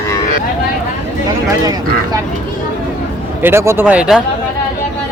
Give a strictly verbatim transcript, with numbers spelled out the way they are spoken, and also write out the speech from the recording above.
এটা কত ভাই এটা?